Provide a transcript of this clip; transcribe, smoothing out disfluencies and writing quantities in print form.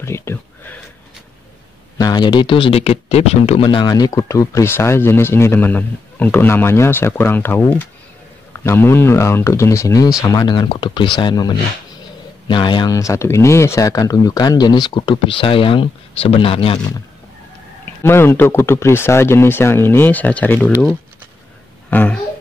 Seperti itu. Nah, jadi itu sedikit tips untuk menangani kutu perisai jenis ini teman-teman. Untuk namanya saya kurang tahu, namun untuk jenis ini sama dengan kutu perisai teman-teman. Nah, yang satu ini saya akan tunjukkan jenis kutu perisai yang sebenarnya teman-teman. Untuk kutu perisai jenis yang ini saya cari dulu. Nah,